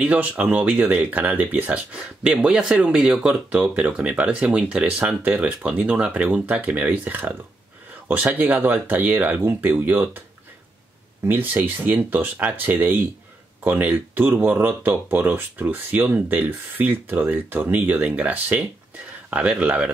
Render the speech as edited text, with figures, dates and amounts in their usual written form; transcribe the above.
Bienvenidos a un nuevo vídeo del canal de piezas. Bien, voy a hacer un vídeo corto, pero que me parece muy interesante, respondiendo a una pregunta que me habéis dejado. ¿Os ha llegado al taller algún Peugeot 1600 HDI con el turbo roto por obstrucción del filtro del tornillo de engrase? A ver, la verdad.